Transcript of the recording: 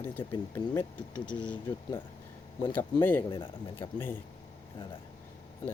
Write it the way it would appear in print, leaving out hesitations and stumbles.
ที่จะเป็นเม็ดจุดๆๆๆนะเหมือนกับเมฆเลยนะเหมือนกับเมฆ นั่นแหละ